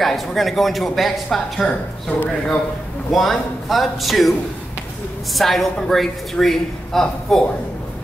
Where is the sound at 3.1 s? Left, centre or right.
Centre.